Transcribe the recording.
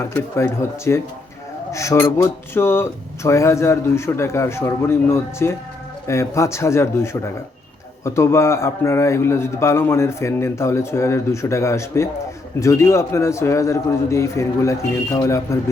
Market price হচ্ছে সর্বোচ্চ 6200 টাকা আর সর্বনিম্ন হচ্ছে 5200 টাকা। অথবা আপনারা এগুলো যদি ভালো মানের ফ্যান নেন তাহলে 6200 টাকা আসবে। যদিও আপনারা 6000 করে যদি এই ফ্যানগুলো কিনেন তাহলে আপনার।